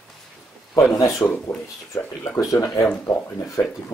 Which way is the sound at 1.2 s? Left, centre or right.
Left.